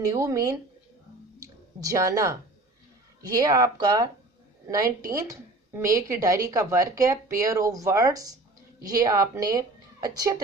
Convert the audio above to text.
New mean जाना। ये आपका 19 मई की डायरी का वर्क है, pair of words. ये आपने अच्छे।